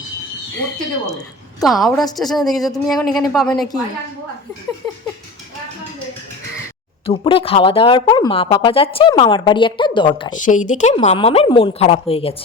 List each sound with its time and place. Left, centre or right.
1.6 s speech: centre
7.0 s a woman's voice: centre